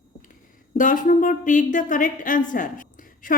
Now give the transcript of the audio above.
10 number, tick the correct answer.